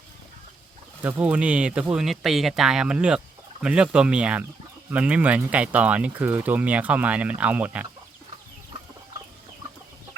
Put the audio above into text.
ตัวผู้นี่ตีกระจายครับมันเลือกตัวเมียครับมันไม่เหมือนไก่ต่อนี่คือตัวเมียเข้ามาเนี่ยมันเอาหมดครับ